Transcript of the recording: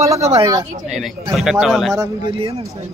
वाला कब आएगा? नहीं, कलकत्ता वाला। हमारा वीडियो लिया ना।